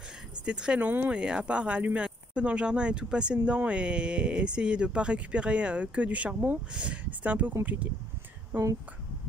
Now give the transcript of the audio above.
C'était très long et à part allumer un feu dans le jardin et tout passer dedans et essayer de pas récupérer que du charbon, c'était un peu compliqué. Donc.